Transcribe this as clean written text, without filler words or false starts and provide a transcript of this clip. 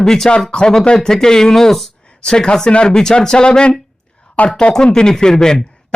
বিচার ক্ষমতায় থেকে ইউনূস শেখ হাসিনার বিচার চালাবেন, আর তখন তিনি ফিরবেন।